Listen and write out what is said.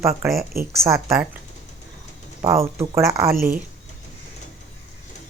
पाकळ्या एक 7-8, पाव तुकडा आले.